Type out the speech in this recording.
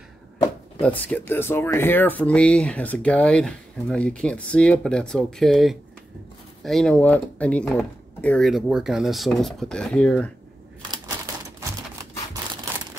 Let's get this over here for me as a guide. I know you can't see it, but that's okay. And you know what? I need more area to work on this, so let's put that here.